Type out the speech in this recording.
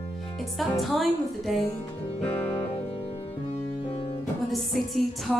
It's that time of the day when the city turns.